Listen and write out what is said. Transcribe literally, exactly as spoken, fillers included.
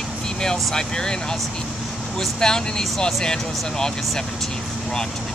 Female Siberian Husky who was found in East Los Angeles on August seventeenth, brought to the